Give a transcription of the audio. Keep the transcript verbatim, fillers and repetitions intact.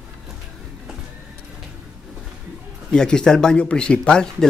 Y aquí está el baño principal de